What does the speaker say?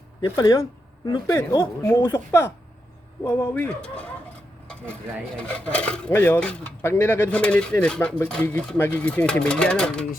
Yan pala yun. Lupit. Oh, umuusok pa. Wowowee. May dry ice pa. Ngayon, pag nilagay doon sa mainit-init, magigising yung similya, no?